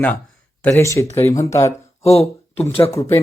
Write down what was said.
ना? तर हे शेतकरी म्हणतात, हो, तुमच्या कृपेने.